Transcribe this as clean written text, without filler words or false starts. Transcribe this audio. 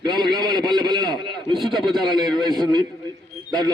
గ్రామ గ్రామాల పల్లె పల్లెల విస్తృత ప్రచారాన్ని నిర్వహిస్తుంది. దాంట్లో.